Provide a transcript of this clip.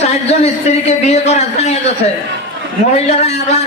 চারজন স্ত্রীকে বিয়ে করা জায়েজ আছে। মহিলারা আবার।